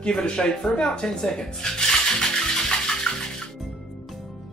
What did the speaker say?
Give it a shake for about 10 seconds.